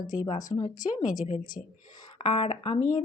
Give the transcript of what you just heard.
যেই বাসন হচ্ছে মেজে ফেলছে। আর আমি।